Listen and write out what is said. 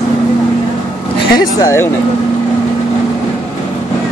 Esa de una.